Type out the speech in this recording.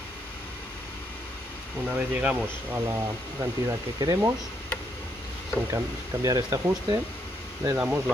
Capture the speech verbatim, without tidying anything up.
Una vez llegamos a la cantidad que queremos, sin cambiar este ajuste, le damos la